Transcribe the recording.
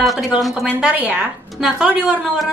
Aku di kolom komentar ya. Nah, kalau di warna-warna